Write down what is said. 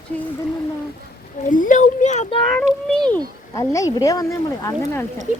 അല്ല ഉമ്മി, അതാണ് ഉമ്മി. അല്ല, ഇവിടെ വന്നേ നമ്മള് അങ്ങനെ കളിച്ചേ.